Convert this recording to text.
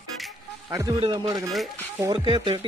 അടുത്ത വീഡിയോ നമ്മൾ എടുക്കുന്നത് 4K 30.